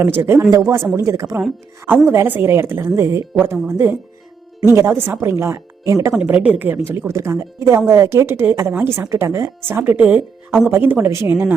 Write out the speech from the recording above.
ஆரம்பிச்சிருக்கு. அந்த உபவாசம் முடிஞ்சதுக்கு அப்புறம் அவங்க வேலை செய்யற இடத்துல இருந்து ஒருத்தவங்க வந்து, நீங்க ஏதாவது சாப்பிட்றீங்களா, என்கிட்ட கொஞ்சம் பிரெட் இருக்கு அப்படின்னு சொல்லி கொடுத்துருக்காங்க. இதை அவங்க கேட்டுட்டு அதை வாங்கி சாப்பிட்டுட்டாங்க. சாப்பிட்டுட்டு அவங்க பகிர்ந்து கொண்ட விஷயம் என்னன்னா,